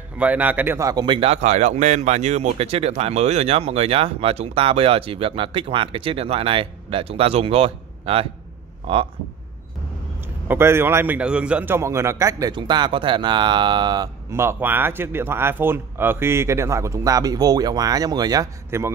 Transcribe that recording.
Vậy là cái điện thoại của mình đã khởi động lên và như một cái chiếc điện thoại mới rồi nhá mọi người nhá. Và chúng ta bây giờ chỉ việc là kích hoạt cái chiếc điện thoại này để chúng ta dùng thôi. Đây. Đó. Ok, thì hôm nay mình đã hướng dẫn cho mọi người là cách để chúng ta có thể là mở khóa chiếc điện thoại iPhone khi cái điện thoại của chúng ta bị vô hiệu hóa nhé mọi người nhé. Thì mọi